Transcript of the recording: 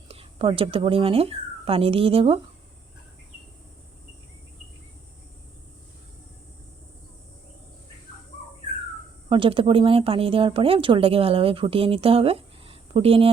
পর্যাপ্ত পরিমাণে পানি দিয়ে দেব। পর্যাপ্ত পরিমাণে পানি দেওয়ার পরে ঝোলটাকে ভালোভাবে ফুটিয়ে নিতে হবে। ফুটিয়ে নেওয়ার।